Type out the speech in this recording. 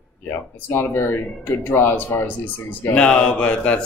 Yeah. It's not a very good draw as far as these things go. No, but